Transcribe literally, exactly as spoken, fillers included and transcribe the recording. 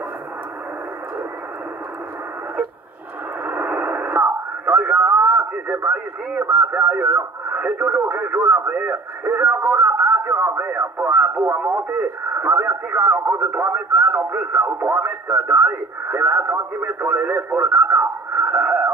Dans le garage, si c'est pas ici, ben c'est ailleurs. C'est toujours quelque chose à faire. Et j'ai encore de la peinture à faire pour, pour monter ma verticale encore de trois mètres vingt en plus, là, ou trois mètres d'aller. Les vingt centimètres, on les laisse pour le caca.